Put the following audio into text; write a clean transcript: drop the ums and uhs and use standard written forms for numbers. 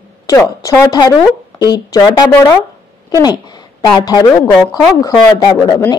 ଚ, ଛ ଠାରୁ ଏଇ ଚଟା ବଡ଼ କି ନାଇଁ? ତା ଠାରୁ ଗ, ଖ, ଘ ଟା ବଡ଼। ମାନେ।